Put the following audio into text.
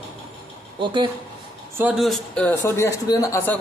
Okay, so dear student, Asha.